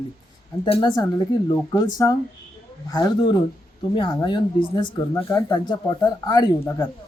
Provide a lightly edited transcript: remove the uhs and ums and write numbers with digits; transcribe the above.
आनी तेन्ना सांगलेलें की लोकल्सांक भायर दवरून तुमी हांगा येवन बिजनेस करनाका आनी तांच्या पोटार आड येवं नाकात.